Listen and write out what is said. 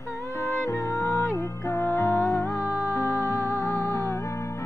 I know you're gone.